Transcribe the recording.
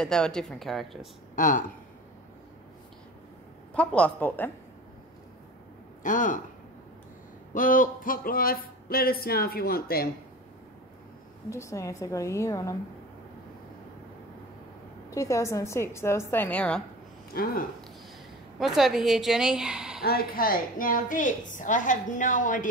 They were different characters. Ah. Poplife bought them. Oh. Well, Poplife, let us know if you want them. I'm just seeing if they got a year on them. 2006, that was the same era. Oh. What's over here, Jenny? Okay, now this, I have no idea.